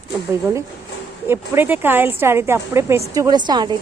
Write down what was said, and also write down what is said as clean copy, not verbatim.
ఇగోండి, ఎప్పుడైతే కాయలు స్టార్ట్ అయితే అప్పుడే పెస్ట్ కూడా స్టార్ట్.